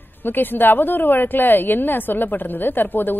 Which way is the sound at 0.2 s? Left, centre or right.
Left.